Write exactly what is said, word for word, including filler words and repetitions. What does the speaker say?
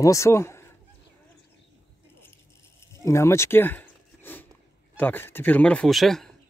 Носу. Мямочки. Так, теперь Марфуше.